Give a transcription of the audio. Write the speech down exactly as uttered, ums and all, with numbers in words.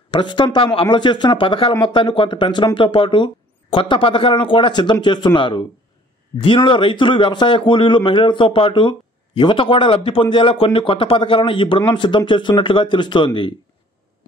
ప్రస్తుతం తాము అమలు చేస్తున్న పథకాల మొత్తాన్ని కొంత పెంచడంతో పాటు కొత్త పథకాలను కూడా సిద్ధం చేస్తున్నారు. దీనిలో రైతులు, వ్యవసాయ కూలీలు, మహిళలతో పాటు యువత కూడా లబ్ధి పొందేలా కొన్ని కొత్త పథకాలను ఈ బృందం సిద్ధం చేస్తున్నట్లుగా తెలుస్తోంది.